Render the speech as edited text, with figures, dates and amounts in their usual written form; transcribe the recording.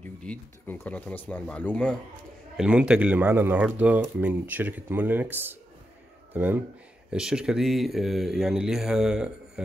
فيديو جديد من قناة نصنع المعلومة. المنتج اللي معانا النهاردة من شركة مولينكس. تمام. الشركة دي يعني ليها.